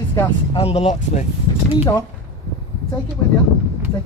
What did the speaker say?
Gas and the locksmith. Read on. Take it with you. Take